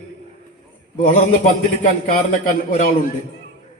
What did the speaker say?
വളർന്ന് പന്തലിക്കാൻ കാരണക്കാൻ ഒരാളുണ്ട്.